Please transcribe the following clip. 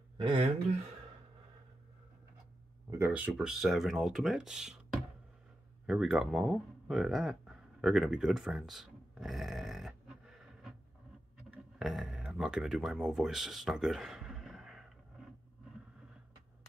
And we got a Super 7 Ultimates. Here we got Mo. Look at that. They're going to be good friends. I'm not going to do my Mo voice. It's not good.